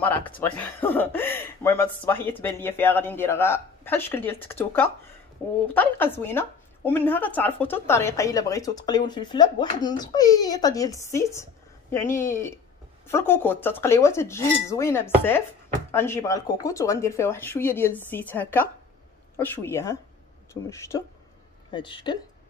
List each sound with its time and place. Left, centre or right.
0.0 s a woman's voice: centre